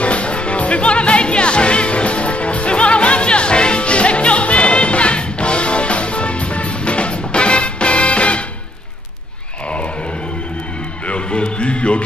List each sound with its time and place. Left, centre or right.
0.0 s music: left
11.1 s music: left